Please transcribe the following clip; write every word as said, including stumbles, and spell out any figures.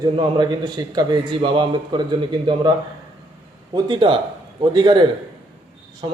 জন্য আমরা কিন্তু শিক্ষা পেয়েছি, বাবা আম্বেদকরের জন্য কিন্তু আমরা প্রতিটা অধিকারের।